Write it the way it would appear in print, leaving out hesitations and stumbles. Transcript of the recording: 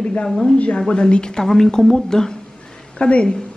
Aquele galão de água dali que tava me incomodando. Cadê ele?